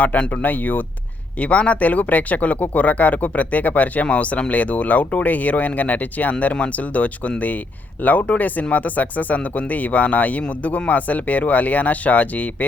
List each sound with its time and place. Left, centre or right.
0.3 s speech: left
1.4 s speech: left